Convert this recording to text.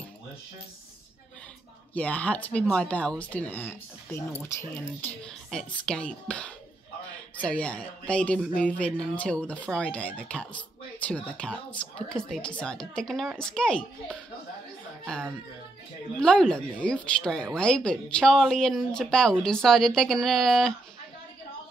Yeah, it had to be my Bells, didn't it? Be naughty and escape. So yeah, they didn't move in until the Friday, the cats, two of the cats, because they decided they're going to escape. Lola moved straight away, but Charlie and Belle decided they're going to